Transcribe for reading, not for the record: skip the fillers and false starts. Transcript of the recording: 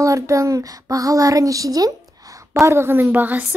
Олардың бағалары нешеден? Барлығының бағасы.